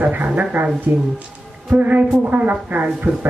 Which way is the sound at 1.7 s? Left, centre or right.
Right.